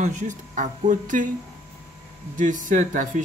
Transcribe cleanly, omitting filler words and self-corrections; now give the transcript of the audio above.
Juste à côté de cette affiche.